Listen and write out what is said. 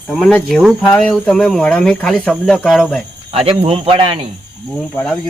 તમને જેવું ફાવે એવું તમે મોઢામાં ખાલી શબ્દ કાઢો ભાઈ. આજે બૂમ પડાની. બૂમ પડાવજો.